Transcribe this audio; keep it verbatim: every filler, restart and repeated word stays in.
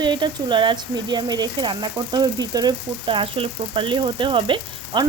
এটা চুলার আঁচ মিডিয়ামে রেখে রান্না করতে হবে, ভিতরের পুরটা আসলে প্রপারলি হতে হবে।